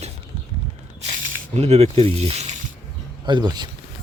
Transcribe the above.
Bunu bebekler yiyecek. Hadi bakayım.